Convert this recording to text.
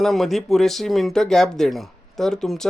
मधी पुरेशी मिनटं गॅप देणं, तर तुमचं.